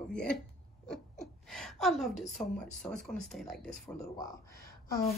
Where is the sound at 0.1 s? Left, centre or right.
Centre.